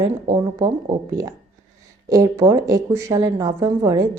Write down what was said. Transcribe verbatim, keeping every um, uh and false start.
অনুপম ও পিয়া। এরপর একুশ সালের নভেম্বরে।